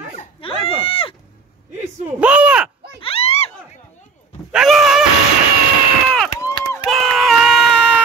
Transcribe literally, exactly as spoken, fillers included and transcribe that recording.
Leva! Isso! Boa! É gol!